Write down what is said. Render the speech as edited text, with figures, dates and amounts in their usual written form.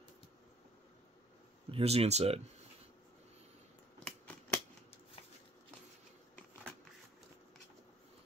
And here's the inside.